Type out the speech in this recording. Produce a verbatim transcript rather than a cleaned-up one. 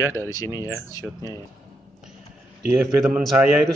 Ya, dari sini ya shootnya ya. Di F B teman saya itu.